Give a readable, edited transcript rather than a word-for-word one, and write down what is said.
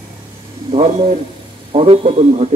ধর্মের অধঃপতন ঘটে।